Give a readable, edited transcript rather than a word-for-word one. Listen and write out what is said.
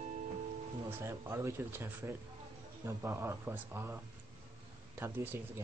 You're going to slide all the way to the 10th fret. You're going to bar all across all top three strings again.